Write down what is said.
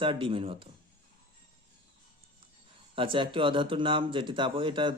ডিমের মতো। আচ্ছা, একটি অধাতুর নাম যেটি তাপ, এটা।